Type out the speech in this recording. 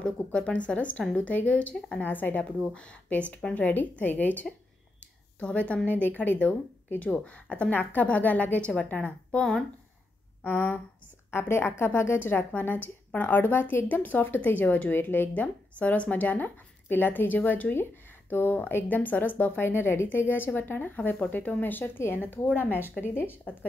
આપણું કુકર પણ સરસ ઠંડુ થઈ ગયું છે અને આ સાઈડ આપણું પેસ્ટ પણ રેડી થઈ ગઈ છે. તો હવે તમને દેખાડી દઉં કે જો આ તમને આખા ભાગા લાગે છે વટાણા, પણ આપણે આખા ભાગા જ રાખવાના છે, પણ અડવાથી એકદમ સોફ્ટ થઈ જવા જોઈએ, એટલે એકદમ સરસ મજાના પેલા થઈ જવા જોઈએ. તો એકદમ સરસ બફાઈને રેડી થઈ ગયા છે વટાણા. હવે પોટેટો મેશરથી એને થોડા મેશ કરી દઈશ.